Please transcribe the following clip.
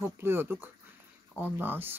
Topluyorduk. Ondan